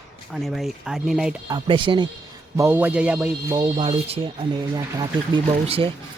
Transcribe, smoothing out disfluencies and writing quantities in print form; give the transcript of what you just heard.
અને ભાઈ, આજની નાઇટ આપણે છે ને બહુ જ અહીંયા ભાઈ બહુ ભાડું છે અને અહીંયા ટ્રાફિક બી બહુ છે.